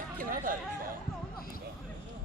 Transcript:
크긴 하다 여기가.